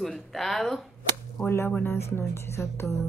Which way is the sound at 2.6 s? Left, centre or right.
Left.